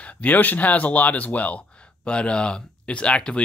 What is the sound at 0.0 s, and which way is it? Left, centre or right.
Speech, left.